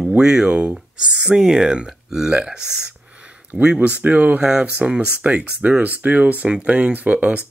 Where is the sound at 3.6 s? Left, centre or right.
Right.